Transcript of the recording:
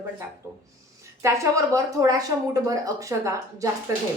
पण टाकतो. त्याच्याबरोबर थोड्याशा मूठभर अक्षता जास्त घ्यायच्या.